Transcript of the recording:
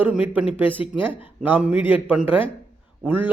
Meet பண்ணி பேசிக்கங்க. நான் mediate பண்ணுறேன். உள்ள.